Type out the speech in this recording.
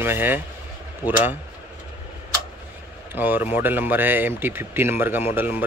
में है पूरा, और मॉडल नंबर है MT50 number का मॉडल नंबर।